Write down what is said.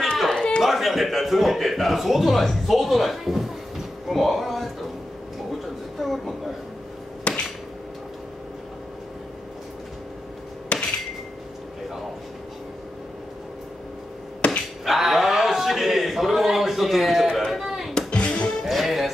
ワンビットやった、ツービットやった。相当ない、相当ない。これもう上がらないったらもうこっちは絶対上がるもんね。あー、惜しい。これも一つ。